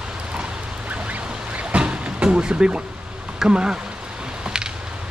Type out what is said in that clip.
Ooh, it's a big one. Come on.